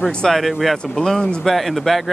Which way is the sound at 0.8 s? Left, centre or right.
Centre.